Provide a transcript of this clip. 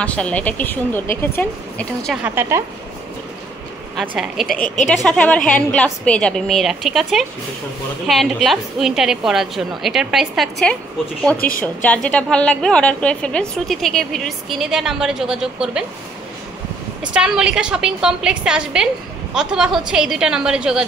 মাশাআল্লাহ, এটা কি সুন্দর দেখেছেন? এটা হচ্ছে হাতাটা। আচ্ছা, এটার সাথে আবার হ্যান্ড গ্লাভস পেয়ে যাবে মেয়েরা, ঠিক আছে? হ্যান্ড গ্লাভস উইন্টারে পরার জন্য। এটার প্রাইস থাকছে 2500। যার যেটা ভালো লাগবে অর্ডার করে ফেলবেন। শ্রুতি থেকে ভিডিওর স্ক্রিনে দেওয়া নাম্বারে যোগাযোগ করবেন। ইস্টার্ন মল্লিকা শপিং কমপ্লেক্সে আসবেন অথবা হচ্ছে এই দুইটা নাম্বারে যোগাযোগ।